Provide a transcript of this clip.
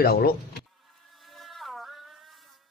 Dahulu.